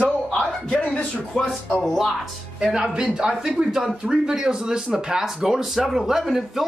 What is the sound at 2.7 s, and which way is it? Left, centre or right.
Speech, centre.